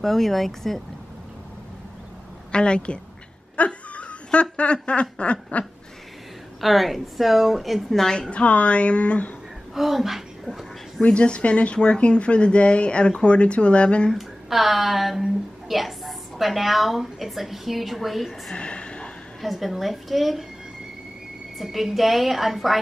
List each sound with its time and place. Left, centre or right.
0.0 s a woman's voice: centre
2.5 s speech: centre
3.5 s a sound: left
5.1 s speech: left
6.6 s a woman's voice: centre
8.0 s speech: centre
9.8 s speech: centre
11.0 s speech: centre
14.1 s a woman's voice: centre
18.5 s a sound: left
19.4 s a woman's voice: centre
21.5 s a woman's voice: centre